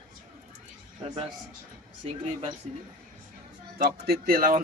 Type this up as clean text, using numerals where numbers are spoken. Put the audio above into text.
Friends, సింక్రీ friends, ఇది తొక్క తిత్తి ఇలా ఉంది.